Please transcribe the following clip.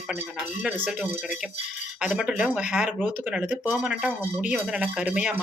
பண்ணுங்கள். நல்ல ரிசல்ட் உங்களுக்கு கிடைக்கும். அது மட்டும் இல்லை, உங்கள் ஹேர் க்ரோத்துக்கு நல்லது. பெர்மனெண்ட்டாக உங்கள் முடியை வந்து நல்லா கருமையாக.